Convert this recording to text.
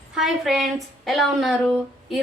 Hi friends, ఎలా ఉన్నారు? ఈ